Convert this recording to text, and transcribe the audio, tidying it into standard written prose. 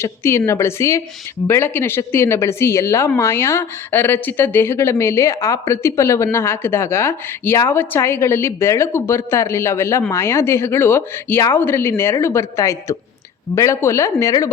ಶಕ್ತಿಯನ್ನು ಬಳಸಿ, ಬೆಳಕಿನ ಶಕ್ತಿಯನ್ನು ಬಳಸಿ ಎಲ್ಲ ಮಾಯಾ ರಚಿತ ದೇಹಗಳ ಮೇಲೆ ಆ ಪ್ರತಿಫಲವನ್ನು ಹಾಕಿದಾಗ ಯಾವ ಛಾಯೆಗಳಲ್ಲಿ ಬೆಳಕು ಬರ್ತಾ ಇರಲಿಲ್ಲ, ಅವೆಲ್ಲ ಮಾಯಾ ದೇಹಗಳು. ಯಾವುದರಲ್ಲಿ ನೆರಳು ಬರ್ತಾ ಇತ್ತು, ಬೆಳಕು ಅಲ್ಲ ನೆರಳು.